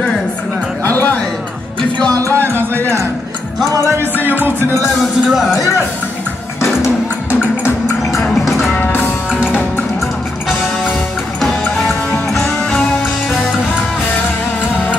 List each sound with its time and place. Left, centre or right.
0.8 s a sound: left
2.0 s music: left
2.2 s music: right
3.8 s music: right
5.3 s speech: centre
8.3 s music: centre
9.5 s music: left
11.4 s music: centre